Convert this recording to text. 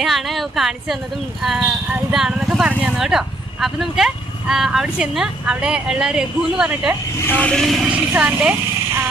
ആണ് കാണിച്ചു തന്നതും ഇതാണെന്നൊക്കെ പറഞ്ഞു തന്നു കേട്ടോ. അപ്പൊ നമുക്ക് അവിടെ ചെന്ന് അവിടെ ഉള്ള രഘു എന്ന് പറഞ്ഞിട്ട് ഉണ്ണികൃഷ്ണൻ സാറിന്റെ.